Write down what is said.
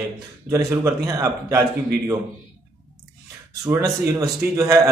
तो चलिए शुरू करती हैं आप आज की video. Students, university जो है।